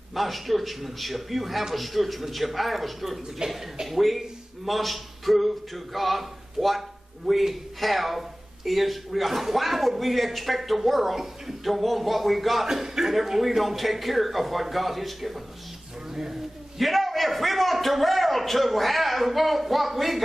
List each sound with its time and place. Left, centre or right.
0.1 s speech: centre
3.4 s speech: right
3.8 s speech: centre
12.6 s a man's voice: centre
16.7 s a man's voice: centre